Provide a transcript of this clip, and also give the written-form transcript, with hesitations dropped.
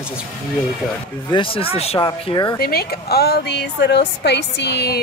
This is really good. This is the shop here. They make all these little spicy